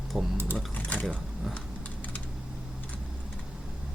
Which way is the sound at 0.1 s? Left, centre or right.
Centre.